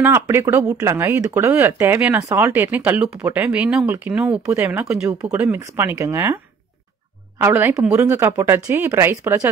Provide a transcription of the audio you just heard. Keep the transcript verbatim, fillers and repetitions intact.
நான் அப்படியே கூட ஊட்டலாங்க. இது கூட தேவையான சால்ட் ஏற்கனவே கல் உப்பு போட்டேன். வேணா உங்களுக்கு இன்னும் உப்பு தேவைன்னா கொஞ்சம் உப்பு கூட மிக்ஸ் பண்ணிக்கோங்க. அவ்வளோதான். இப்போ முருங்கைக்காய் போட்டாச்சு. இப்போ ரைஸ் போட்டாச்சு.